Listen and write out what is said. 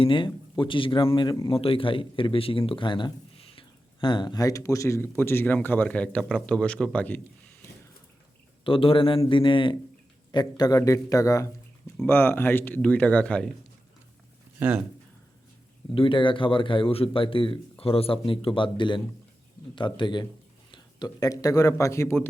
দিনে 25 গ্রামের মতোই খায়, এর বেশি কিন্তু খায় না। হ্যাঁ, হাইট 25 গ্রাম খাবার খায় একটা প্রাপ্তবয়স্ক পাখি। তো ধরে নেন দিনে 1 টাকা, 1.5 টাকা বা হাইস্ট 2 টাকা খায়। হ্যাঁ, 2 টাকা খাবার খায়, ওষুধপাতির খরচ আপনি একটু বাদ দিলেন তার থেকে। তো একটা করে পাখি প্রতি।